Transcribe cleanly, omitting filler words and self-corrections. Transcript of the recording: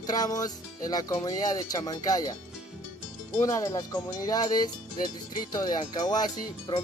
Encontramos en la comunidad de Chamancaya, una de las comunidades del distrito de Ancahuasi,